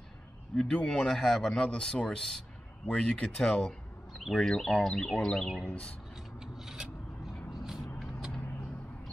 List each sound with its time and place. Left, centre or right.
0.5 s speech: centre
4.2 s speech: centre; by 5.9 s left
6.4 s mechanisms: centre
7.5 s vehicle: centre